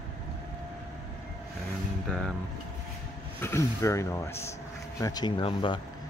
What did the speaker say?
And very nice. Matching number.